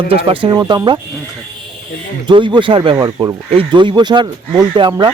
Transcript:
50%-এর মতো আমরা জৈব সার ব্যবহার করব। এই জৈব সার বলতে আমরা